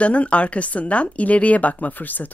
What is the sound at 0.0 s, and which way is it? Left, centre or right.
Speech, left.